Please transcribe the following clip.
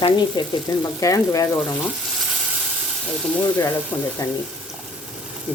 தண்ணி சேர்த்துட்டு நம்ம கிழங்கு வேக விடணும். அதுக்கு மூழ்கிற அளவுக்கு கொஞ்சம் தண்ணி.